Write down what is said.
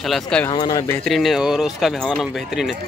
चलो इसका भी हवाना में बेहतरीन है और उसका भी हवाना में बेहतरीन है।